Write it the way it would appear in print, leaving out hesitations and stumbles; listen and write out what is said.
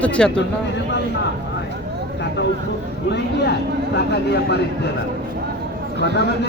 76 না? টাকা নিয়ে পারিচ্ছে না। কথা।